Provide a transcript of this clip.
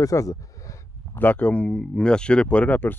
Interesează. Dacă mi-ați cere părerea personală,